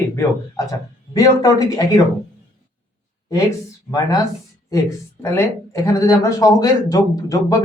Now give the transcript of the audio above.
বিয়োগ। আচ্ছা, বিয়োগটাও ঠিক একই রকম, x minus x. তাহলে এখানে যদি আমরা সহগের যোগ যোগ বা।